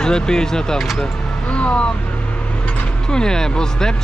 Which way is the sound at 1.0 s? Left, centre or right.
Left.